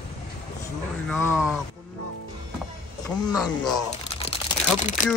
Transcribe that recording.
すごいなあ。こんなんが109。